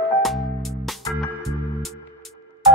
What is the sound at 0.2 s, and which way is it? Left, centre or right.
Music, centre.